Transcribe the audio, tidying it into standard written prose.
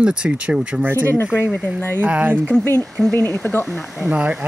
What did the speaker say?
The two children ready. She didn't agree with him though. You've conveniently forgotten that bit. No,